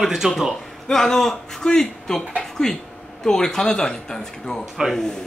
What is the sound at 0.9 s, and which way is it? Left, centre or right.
Speech, centre.